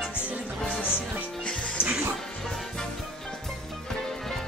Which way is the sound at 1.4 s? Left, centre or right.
Left.